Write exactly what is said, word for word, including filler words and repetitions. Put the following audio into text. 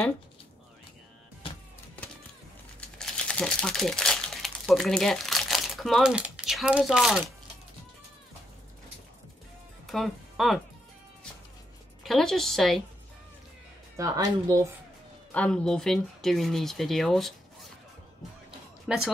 Next packet. What we're gonna get? Come on, Charizard. Come on. Can I just say that I love, I'm loving doing these videos. Metal.